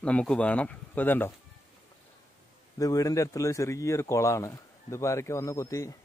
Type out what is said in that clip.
നമുക്ക് വേണം. ഇപ്പോൾ ഇതുണ്ടോ, ഇത് വീടിന്റെ അടുത്തുള്ള ചെറിയൊരു കുളമാണ്. ഇതിപ്പോൾ ആരൊക്കെ വന്ന് കൊത്തി.